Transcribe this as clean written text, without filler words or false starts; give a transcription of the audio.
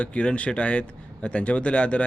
किरण शेठ आहेत, त्यांच्याबद्दल आदर आहे.